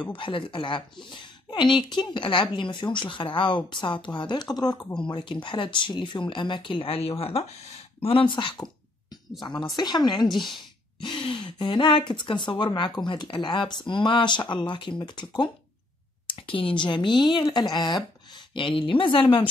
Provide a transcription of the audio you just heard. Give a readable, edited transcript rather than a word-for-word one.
بحال هاد الالعاب. يعني كاين الالعاب اللي ما فيهمش الخلعة وبساط وهذا يقدروا يركبوهم، ولكن بحال هاد الشيء اللي فيهم الأماكن العالية وهذا ما ننصحكم، زعما نصيحة من عندي. هنا كنت كنصور معكم هاد الالعاب ما شاء الله، كما قلت لكم كاينين جميع الالعاب، يعني اللي مازال ما.